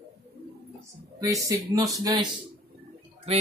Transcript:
Chris Signos guys.